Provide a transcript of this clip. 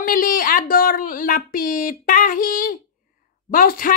Romily Ador Lapitahi, Baus.